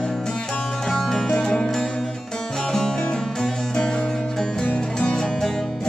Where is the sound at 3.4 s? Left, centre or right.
Centre.